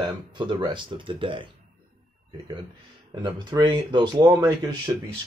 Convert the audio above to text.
Them for the rest of the day. Okay, good. And number three, those lawmakers should be